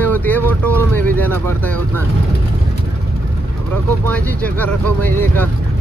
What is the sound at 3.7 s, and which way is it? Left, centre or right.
Speech, centre.